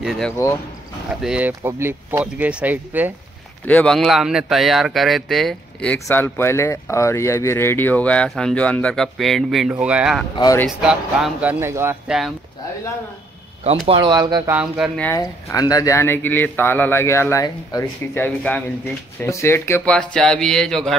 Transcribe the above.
ये देखो, अरे पब्लिक पहुंच गई साइड पे। तो ये बंगला हमने तैयार करे थे एक साल पहले और ये अभी रेडी हो गया समझो, अंदर का पेंट वेंट हो गया। और इसका काम करने के वास्ते हम कंपाउंड वाल का काम करने आए। अंदर जाने के लिए ताला लगे वाला है और इसकी चाबी कहाँ मिलती है? सेठ के पास चाबी है जो घर।